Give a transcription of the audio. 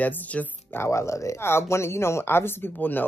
That's just how I love it. When, you know, obviously people know.